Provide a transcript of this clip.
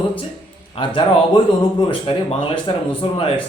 হচ্ছে। আর যারা অবৈধ অনুপ্রবেশকারী, বাংলাদেশ তারা মুসলমান এসেছে।